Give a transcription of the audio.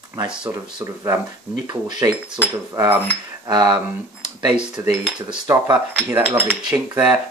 Nice sort of nipple-shaped sort of base to the stopper. You hear that lovely chink there.